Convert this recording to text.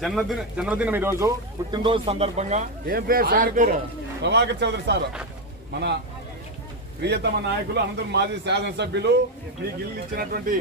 జన్మదినం ఈరోజు పుట్టినరోజు సందర్భంగా ఏం పేరు సార్ పేరు? ప్రభాకర్ చౌదరి సార్, మన ప్రియతమ నాయకులు, అనంతపురం మాజీ శాసనసభ్యులు, మీకు ఇల్లు ఇచ్చినటువంటి.